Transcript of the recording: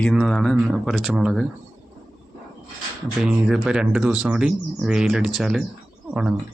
ഇരിക്കുന്നതാണ് പറിച്ച മുളക്. അപ്പോൾ ഇതിപ്പോൾ 2 ദിവസം കൂടി വെയിലടിച്ചാൽ ഉണങ്ങും.